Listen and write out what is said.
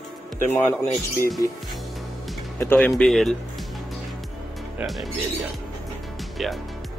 Ito yung mga anak ng HBB. Ito MBL. Yan, MBL yan. Yan.